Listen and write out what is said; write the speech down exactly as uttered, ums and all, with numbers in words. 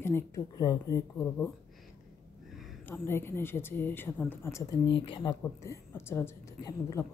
এখানে একটু ঘোরাঘুরি করব। আমরা এখানে এসেছি সাধারণত বাচ্চাদের নিয়ে খেলা করতে। বাচ্চারা যেহেতু খেলাধুলা।